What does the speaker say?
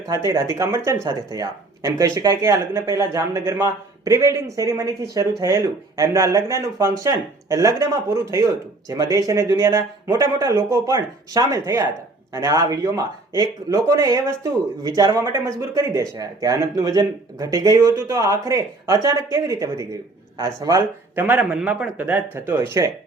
ખાતે રાધિકા મર્ચન્ટ સાથે થયા. એમ કહી શકાય કે આ લગ્ન પહેલા જામનગરમાં પ્રીવેડિંગ સેરેમનીથી શરૂ થયેલું એમના લગ્નનું ફંક્શન લગ્નમાં પૂરું થયું હતું, જેમાં દેશ અને દુનિયાના મોટા મોટા લોકો પણ સામેલ થયા હતા. અને આ વિડીયોમાં એક લોકોને એ વસ્તુ વિચારવા માટે મજબૂર કરી દેશે કે અનંતનું વજન ઘટી ગયું હતું તો આખરે અચાનક કેવી રીતે વધી ગયું? આ સવાલ તમારા મનમાં પણ કદાચ થતો હશે.